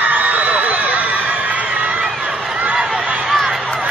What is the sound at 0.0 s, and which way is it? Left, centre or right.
Crowd, right.